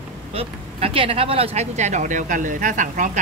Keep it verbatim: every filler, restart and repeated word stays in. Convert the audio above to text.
ปึ๊บสังเกตนะครับว่าเราใช้กุญแจดอกเดียวกันเลย ถ้าสั่งพร้อมกัน